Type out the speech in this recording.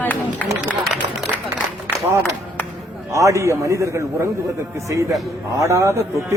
பாவம், ஆடிய மனிதர்கள் உறங்குவதற்கு செய்த ஆடாத தொட்டில்.